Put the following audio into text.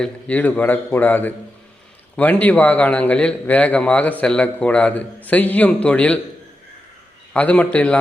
ஈடுபடக்கூடாது. வண்டி வாகனங்களில் வேகமாக செல்லக்கூடாது. செய்யும் தொழில் அது மட்டும் இல்லாமல்.